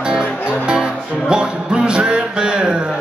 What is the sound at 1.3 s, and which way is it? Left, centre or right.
Music, centre.